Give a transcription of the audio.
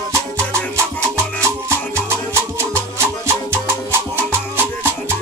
Kedu maka ọgbọla Cubana? Ọgbọla.